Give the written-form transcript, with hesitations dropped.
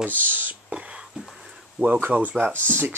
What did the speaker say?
Welcol's about